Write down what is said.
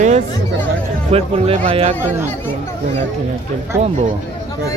Fue el problema allá con aquel combo.